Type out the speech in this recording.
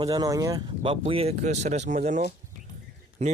મજાનો અહીંયા બાપુએ એક સરસ મજાનો.